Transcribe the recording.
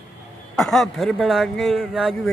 फिर बढ़ाएंगे राजू।